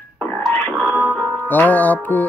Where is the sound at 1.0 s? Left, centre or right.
Centre.